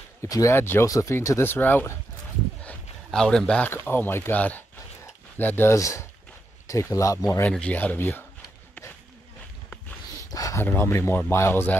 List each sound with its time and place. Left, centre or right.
0.3 s speech: left
0.6 s speech: left
0.8 s speech: left
1.1 s speech: left
3.1 s a man's voice: centre
3.6 s speech: left
5.8 s speech: left
7.4 s a man's voice: centre
7.7 s speech: left
10.3 s a sound: left
10.6 s speech: left